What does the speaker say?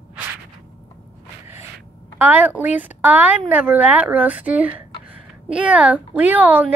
At least I'm never that rusty. Yeah, we all